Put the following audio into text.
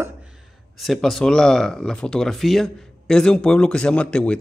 Se pasó la fotografía. Es de un pueblo que se llama Tehuetán.